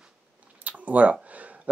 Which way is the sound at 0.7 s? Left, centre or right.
Right.